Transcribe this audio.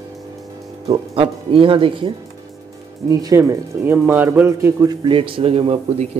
तो आप यहाँ देखिए नीचे में, तो ये मार्बल के कुछ प्लेट्स लगे हुए आपको दिखे।